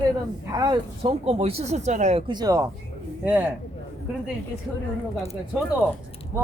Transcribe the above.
다 젊고 멋있었잖아요. 그죠? 예. 그런데 이렇게 세월이 흘러간 거예요. 저도.